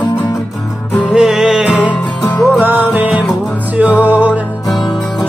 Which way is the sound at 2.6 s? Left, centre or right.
Right.